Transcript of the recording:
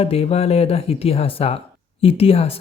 ದೇವಾಲಯದ ಇತಿಹಾಸ.